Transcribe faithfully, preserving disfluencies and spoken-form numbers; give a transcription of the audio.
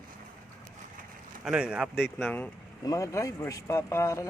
Ano yun, update ng Ng mga drivers pa para.